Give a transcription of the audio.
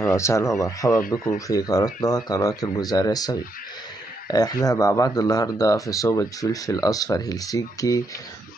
أهلا وسهلا ومرحبا بكم في قناتنا قناة المزارع الصغير. إحنا مع بعض النهاردة في صوبة فلفل أصفر هلسنكي.